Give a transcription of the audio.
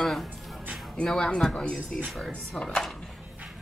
You know what? I'm not gonna use these first. Hold on.